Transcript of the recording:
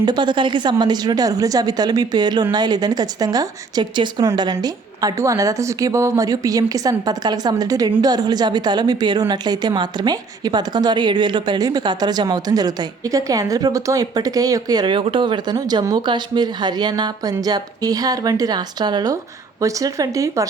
రెండు పథకాలకి సంబంధించినటువంటి అర్హుల జాబితాలో మీ పేర్లు ఉన్నాయా లేదని ఖచ్చితంగా చెక్ చేసుకుని ఉండాలండి. అటు అన్నదాత సుఖీభవ మరియు PM Kisan పథకాలకు సంబంధించి రెండు అర్హుల జాబితాలో మీ పేరు ఉన్నట్లయితే మాత్రమే ఈ పథకం ద్వారా 7,000 రూపాయలు మీ ఖాతాలో జమ అవుతాం జరుగుతాయి. ఇక కేంద్ర ప్రభుత్వం ఇప్పటికే ఈ యొక్క 21వ విడతను జమ్మూ కాశ్మీర్, హర్యానా, పంజాబ్, బీహార్ వంటి రాష్ట్రాలలో వచ్చినటువంటి